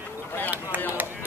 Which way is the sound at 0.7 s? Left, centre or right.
Right.